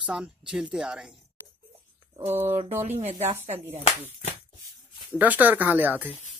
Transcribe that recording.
नुकसान झेलते आ रहे हैं। और डोली में डस्ट गिरा थी। डस्ट हर कहाँ ले आते?